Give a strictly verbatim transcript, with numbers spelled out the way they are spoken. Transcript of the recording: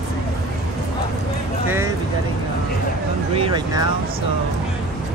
Okay, we're getting uh, hungry right now, so.